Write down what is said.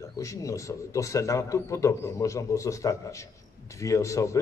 Jakąś inną osobę. Do Senatu podobnie można było zostawić dwie osoby.